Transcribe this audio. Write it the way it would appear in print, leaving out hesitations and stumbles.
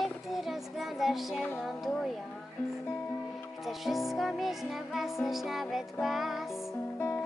Gdy rozglądasz się lądując, chcesz wszystko mieć na własność, nawet głaz.